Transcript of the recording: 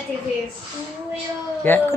Yeah.